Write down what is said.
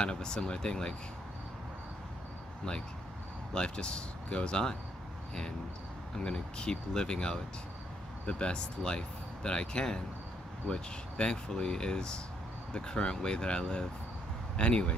Kind of a similar thing, like life just goes on, and I'm gonna keep living out the best life that I can, which thankfully is the current way that I live anyway.